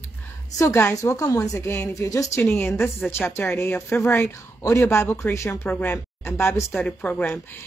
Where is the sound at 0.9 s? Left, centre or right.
Left.